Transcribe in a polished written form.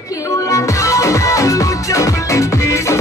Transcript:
(no speech)